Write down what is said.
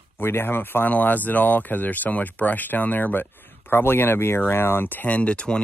We haven't finalized it all because there's so much brush down there, but probably gonna be around 10 to 20